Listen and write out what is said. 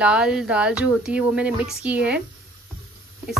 लाल दाल जो होती है वो मैंने मिक्स की है।